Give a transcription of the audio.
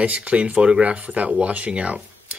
Nice clean photograph without washing out.